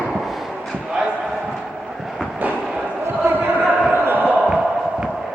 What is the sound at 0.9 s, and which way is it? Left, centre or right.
Basketball bounce, centre.